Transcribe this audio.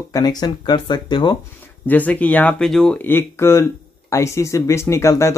Connection कर सकते हो। जैसे कि यहाँ पे जो एक आईसी से बेस निकलता है तो।